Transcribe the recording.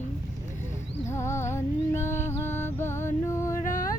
ধন্য হব।